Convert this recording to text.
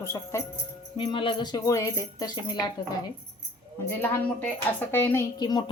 शकताय. मी मला जसे गोळे येते तसे मी लाटत आहे. म्हणजे लहान मोठे असं काही नाही की मोठं.